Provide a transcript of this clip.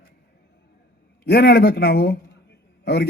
ಏನ್ ಹೇಳ್ಬೇಕು ನಾವು ಅವ್ರಿಗೆ?